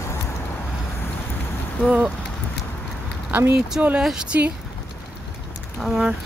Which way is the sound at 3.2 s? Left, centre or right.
Right.